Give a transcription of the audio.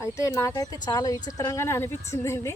అయితే నాకైతే చాలా విచిత్రంగానే అనిపించిందండి.